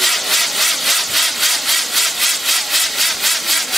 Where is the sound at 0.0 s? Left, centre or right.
Centre.